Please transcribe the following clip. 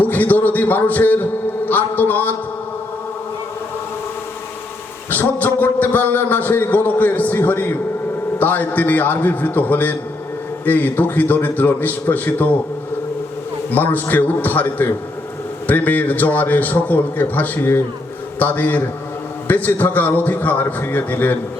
দুঃখী দরদি মানুষের আর্তনাদ সহ্য করতে পারলেন না সেই গোলকের শ্রীহরি। তাই তিনি আবির্ভূত হলেন এই দুঃখী দরিদ্র নিষ্পেষিত মানুষকে উদ্ধারিতে। প্রেমের জোয়ারে সকলকে ভাসিয়ে তাদের বেঁচে থাকার অধিকার ফিরিয়ে দিলেন।